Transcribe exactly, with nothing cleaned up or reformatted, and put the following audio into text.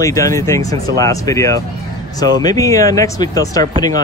Done anything since the last video. So maybe uh, next week they'll start putting on.